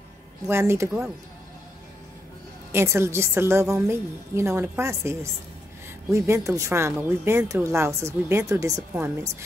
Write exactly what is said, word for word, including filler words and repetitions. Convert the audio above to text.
Where I need to grow. And to just to love on me, you know, in the process. We've been through trauma. We've been through losses. We've been through disappointments.